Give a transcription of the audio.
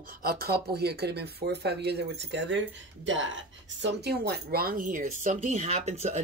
A couple here, could have been 4 or 5 years they were together, that something went wrong here. Something happened to a